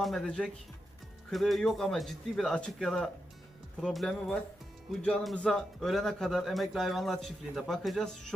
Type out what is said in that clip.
Edecek. Kırığı yok ama ciddi bir açık yara problemi var. Bu canımıza ölene kadar Emekli Hayvanlar Çiftliği'nde bakacağız. Şu